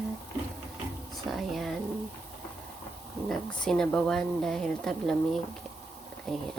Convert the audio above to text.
So, ayan. Nagsinabawan dahil taglamig. Ayan.